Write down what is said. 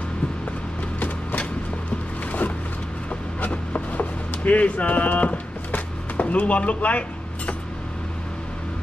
Here is a new one look like.